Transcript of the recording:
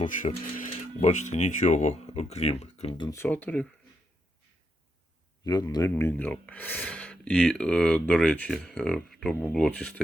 Що, бачите, нічого, окрім конденсаторів, я не міняв. І, до речі, в тому блоці.